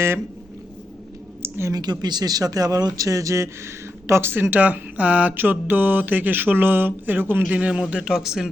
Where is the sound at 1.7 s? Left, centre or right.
Right.